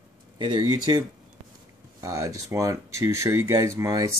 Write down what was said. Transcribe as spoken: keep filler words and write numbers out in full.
Hey there, YouTube. I uh, just want to show you guys my